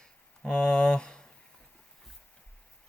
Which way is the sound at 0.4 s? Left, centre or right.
Centre.